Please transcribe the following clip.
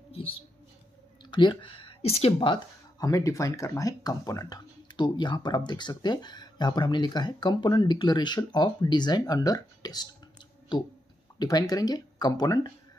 Is. Clear. इसके बाद हमें डिफाइन करना है कंपोनेंट। तो यहाँ पर आप देख सकते हैं, यहाँ पर हमने लिखा है component declaration of design under test. तो डिफाइन करेंगे कंपोनेंट।